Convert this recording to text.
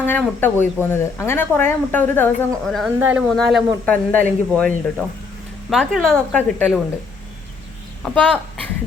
അങ്ങനെ മുട്ട പോയി പോകുന്നത്. അങ്ങനെ കുറേ മുട്ട ഒരു ദിവസം എന്തായാലും 3-4 മുട്ട എന്തായാലും എനിക്ക് പോകലുണ്ട് കേട്ടോ. ബാക്കിയുള്ളതൊക്കെ കിട്ടലുമുണ്ട്. അപ്പോൾ.